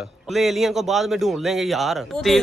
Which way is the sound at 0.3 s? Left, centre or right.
Centre.